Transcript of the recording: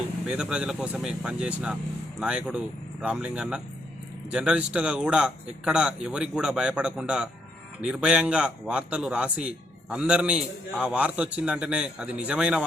పేద ప్రజల కోసమే పనిచేసిన నాయకుడు రామలింగన్న. జర్నలిస్టుగా కూడా ఎక్కడ ఎవరికి కూడా భయపడకుండా నిర్భయంగా వార్తలు రాసి అందరినీ ఆ వార్త వచ్చిందంటేనే అది నిజమైన.